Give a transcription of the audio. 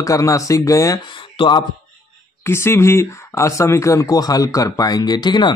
करना सीख गए हैं तो आप किसी भी समीकरण को हल कर पाएंगे, ठीक है ना।